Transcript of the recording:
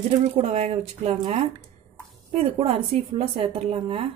Vegetable கூட வேக வச்சுக்கலாங்க. இப்போ இது கூட அரிசி ஃபுல்லாக சேர்த்துடலாங்க.